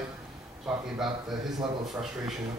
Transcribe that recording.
talking about his level of frustration with